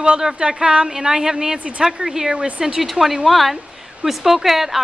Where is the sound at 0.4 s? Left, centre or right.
Right.